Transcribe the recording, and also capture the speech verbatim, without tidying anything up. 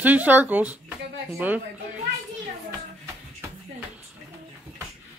Two circles. Go back the other way, Blue. It's right here, Mom.